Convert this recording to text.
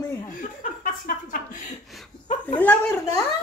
Mija. Es la verdad.